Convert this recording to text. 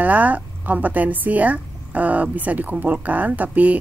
Kompetensi ya, bisa dikumpulkan, tapi